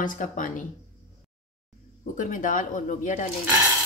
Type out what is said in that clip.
5 cup पानी। Cooker में दाल और लोबिया डालेंगे।